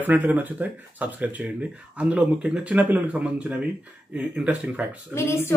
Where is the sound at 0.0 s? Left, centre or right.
Right.